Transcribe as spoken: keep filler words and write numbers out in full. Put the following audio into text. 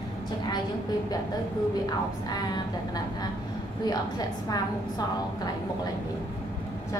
ចឹងអាវយើងពេលពាក់ទៅគឺវាអោបស្អាត លក្ខណៈថាវាអត់ធ្លាក់ស្មាមុខសល់កន្លែងមុខកន្លែងនេះ។ ចឹង។